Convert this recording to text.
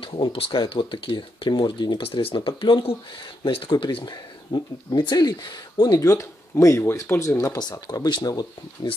Он пускает вот такие примордии непосредственно под пленку. Значит, такой мицелий, он идет, мы его используем на посадку. Обычно вот из